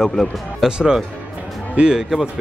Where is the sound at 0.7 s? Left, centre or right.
Centre.